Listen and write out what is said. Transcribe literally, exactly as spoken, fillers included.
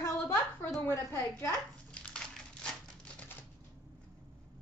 Hellebuyck for the Winnipeg Jets.